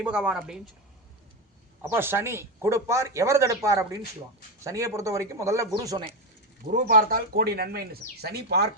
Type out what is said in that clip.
பகவான் அப்படின்னு சொல்லி. அப்போ சனி கொடுப்பார், எவர் தடுப்பார் அப்படின்னு சொல்லுவாங்க. சனியை பொறுத்த வரைக்கும் முதல்ல குரு சொன்னேன். குரு பார்த்தால் கோடி நன்மைன்னு. சனி பார்க்க.